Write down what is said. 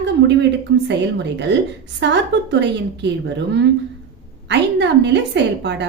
முடிவெடுக்கும் செயல்முறைகள் சார்பு துறையின் கீழ் வரும் ஐந்தாம் நிலை செயல்பாடாகும்.